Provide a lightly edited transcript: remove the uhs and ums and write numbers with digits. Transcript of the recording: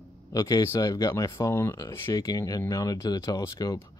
Okay, so I've got my phone shaking and mounted to the telescope.